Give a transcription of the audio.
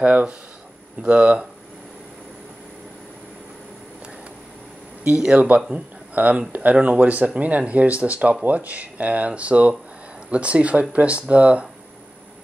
Have the EL button. I don't know what does that mean. And here's the stopwatch. And so let's see if I press the